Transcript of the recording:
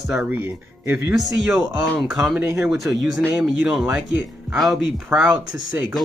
Start reading. If you see your comment in here with your username and you don't like it, I'll be proud to say go